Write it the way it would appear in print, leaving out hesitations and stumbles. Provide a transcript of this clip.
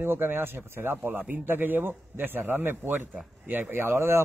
Único que me hace será por la pinta que llevo de cerrarme puertas. Y a la hora de la